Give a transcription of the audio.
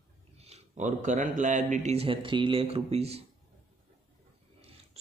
और current liabilities है 3 lakh rupees.